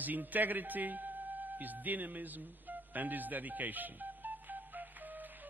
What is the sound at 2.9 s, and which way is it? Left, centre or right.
Telephone dialing, right.